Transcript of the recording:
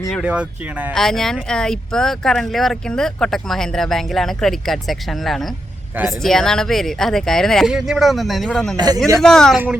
നീ എവിടെ വർക്ക് ചെയ്യണേ? ഞാൻ ഇപ്പൊ കറന്റ് വർക്ക് ചെയ്യുന്നത് Kotak Mahindra ബാങ്കിലാണ്, credit card സെക്ഷനിലാണ്. Christia എന്നാണ് പേര്. അതെ, കാര്യം. നീ ഇവിടെ വന്നേ, നീ ഇവിടെ വന്നേ. നീ എന്തിനാ നാണം?